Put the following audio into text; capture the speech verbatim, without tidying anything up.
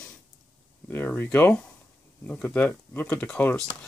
There we go. Look at that. Look at the colors.